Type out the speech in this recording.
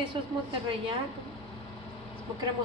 Eso es Monterrey.